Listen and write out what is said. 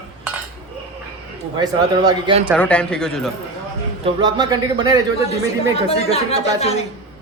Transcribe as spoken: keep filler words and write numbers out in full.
ઓ ભાઈ, સાડા ત્રણ વાગી ગયા અને ચાનો ટાઈમ થઈ ગયો. ચલો, તો બ્લોગમાં કન્ટિન્યુ બનાવી રહેજો. તો ધીમે ધીમે ઘસી ઘસીને કપડાં છે હું.